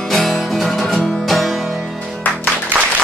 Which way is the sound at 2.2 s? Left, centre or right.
Left.